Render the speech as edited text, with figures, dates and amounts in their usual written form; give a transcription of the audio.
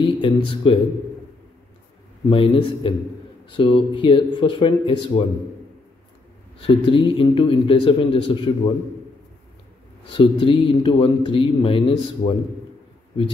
3n square minus n. So here first find S1. So 3 into, in place of n just substitute 1. So 3 into 1 3 minus 1, which